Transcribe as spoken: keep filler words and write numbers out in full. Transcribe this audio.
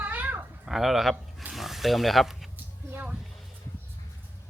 มาแล้วเหรอครับมาเติมเลยครับ เหี่ยว